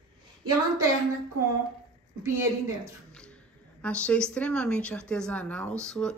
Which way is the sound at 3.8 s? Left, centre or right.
Centre.